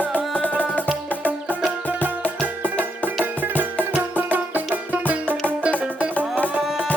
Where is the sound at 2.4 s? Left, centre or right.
Right.